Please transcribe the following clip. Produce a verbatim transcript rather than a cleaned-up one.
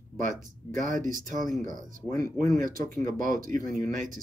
But God is telling us, when, when we are talking about even United